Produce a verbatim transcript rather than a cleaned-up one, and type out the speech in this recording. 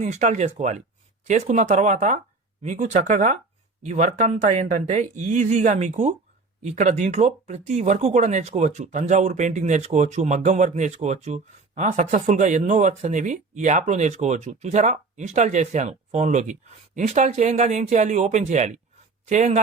Install చేసుకోవాలి. చేసుకున్న తర్వాత మీకు చక్కగా ఈ వర్క్ అంతా ఏంటంటే ఈజీగా మీకు ఇక్కడ దీంట్లో ప్రతి వర్క్ కూడా నేర్చుకోవచ్చు. తంజావూరు పెయింటింగ్ నేర్చుకోవచ్చు, మగ్గం వర్క్ నేర్చుకోవచ్చు, సక్సెస్ఫుల్గా ఎన్నో వర్క్స్ అనేవి ఈ యాప్లో నేర్చుకోవచ్చు. చూసారా, ఇన్స్టాల్ చేశాను ఫోన్లోకి. ఇన్స్టాల్ చేయంగానే ఏం చేయాలి? ఓపెన్ చేయాలి. చేయంగా.